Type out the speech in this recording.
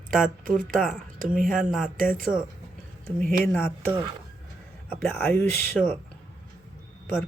तात्पुरता तुम्ही ह्या नात्याचं, तुम्ही हे नातं आपलं आयुष्य.